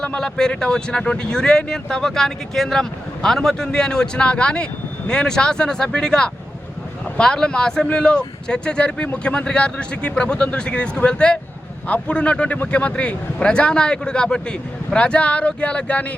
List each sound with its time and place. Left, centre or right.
0.0 s speech: centre